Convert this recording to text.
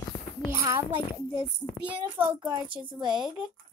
We have like this beautiful, gorgeous wig.